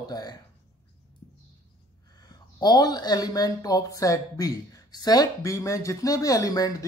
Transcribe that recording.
होता है? All element of set B, set B में जितने भी एलिमेंट।